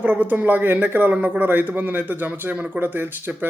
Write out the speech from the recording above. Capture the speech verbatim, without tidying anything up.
ప్రభుత్వం లాగా ఎన్ని ఎకరాలు ఉన్నా కూడా రైతు బంధుని అయితే జమ చేయమని కూడా తేల్చి చెప్పారు.